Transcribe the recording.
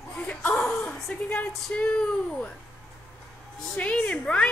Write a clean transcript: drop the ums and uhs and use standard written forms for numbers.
Oh, so you got a 2. Shane and Brian.